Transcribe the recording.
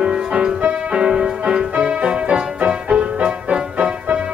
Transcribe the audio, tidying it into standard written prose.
(no speech)